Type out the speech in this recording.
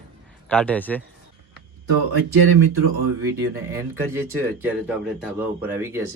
કાઢે છે. તો અત્યારે મિત્રો, હવે વિડીયોને એન્ડ કરીએ છીએ. અત્યારે તો આપણે ધાબા ઉપર આવી ગયા છે.